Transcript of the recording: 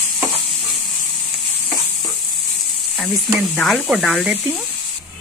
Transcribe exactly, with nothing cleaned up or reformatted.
अब इसमें दाल को डाल देती हूँ।